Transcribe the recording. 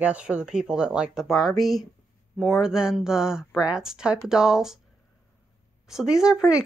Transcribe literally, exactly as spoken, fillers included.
Guess for the people that like the Barbie more than the Bratz type of dolls. So these are pretty